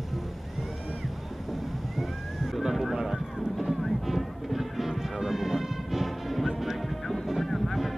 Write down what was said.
Så den bomma her, da. Ja, den bomma.